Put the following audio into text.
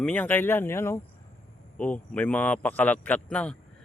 Yan kailan, yan oh. Oh, may mga pakalatkat na.